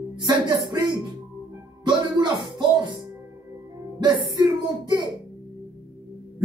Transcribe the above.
Saint-Esprit, donne-nous la force de surmonter.